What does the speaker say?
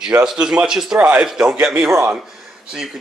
Just as much as Thrive, don't get me wrong. So you can